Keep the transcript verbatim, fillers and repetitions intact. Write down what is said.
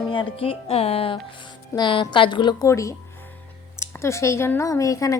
আমি আর কি কাজগুলো করি। তো সেই জন্য আমি এখানে।